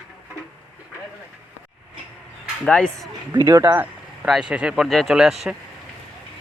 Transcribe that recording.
Guys, ভিডিওটা প্রায় শেষের পর্যায়ে চলে আসছে।